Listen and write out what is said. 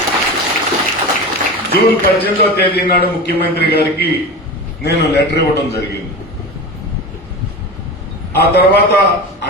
June 18వ తేదీ నాడు ముఖ్యమంత్రి గారికి నేను లెటర్ ఇవ్వడం జరిగింది. ఆ తర్వాత.